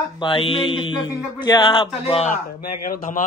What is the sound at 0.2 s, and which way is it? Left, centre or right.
Speech, centre.